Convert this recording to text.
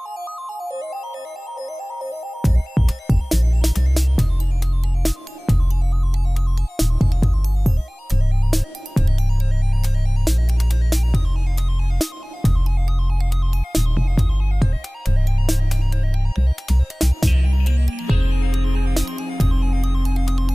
(no speech)